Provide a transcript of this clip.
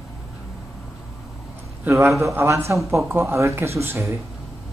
Eduardo, avanza un poco a ver qué sucede.